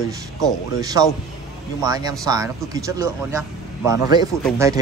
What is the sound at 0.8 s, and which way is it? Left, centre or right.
A man's voice, centre.